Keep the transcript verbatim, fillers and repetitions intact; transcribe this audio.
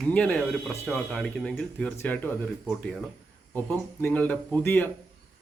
ഇങ്ങനെ ഒരു പ്രശ്നമാണ് കാണിക്കുന്നെങ്കിൽ തീർച്ചയായിട്ടും അത് റിപ്പോർട്ട് ചെയ്യണം. ഒപ്പം നിങ്ങളുടെ പുതിയ